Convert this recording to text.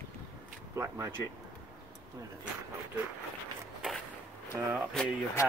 Black Magic. That'll do. Up here you have.